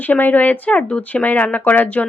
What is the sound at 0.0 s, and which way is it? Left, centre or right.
Speech, left.